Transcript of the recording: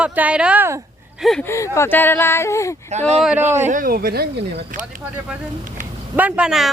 ขอบใจเด้อ ขอบใจละลายโดยโดย เป็นยังไงนี่ บ้านปะนาม.